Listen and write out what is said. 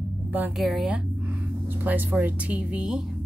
Bunk area. There's a place for a TV.